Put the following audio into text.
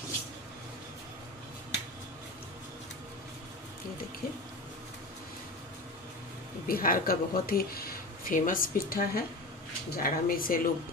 ये देखिए, बिहार का बहुत ही फेमस पिट्ठा है। जाड़ा में इसे लोग